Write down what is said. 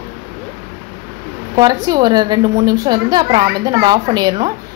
குறைச்சி ஒரு 2-3 நிமிஷம் இருந்து அப்புறம் வந்து நம்ம ஆஃப் பண்ணிடணும்.